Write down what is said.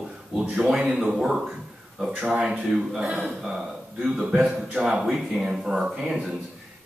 Will join in the work of trying to do the best job we can for Arkansans.